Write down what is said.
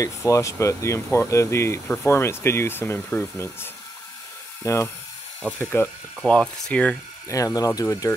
Flush, but the performance could use some improvements. Now, I'll pick up the cloths here, and then I'll do a dirt.